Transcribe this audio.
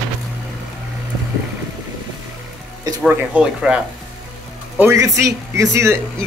It's working, holy crap. Oh, you can see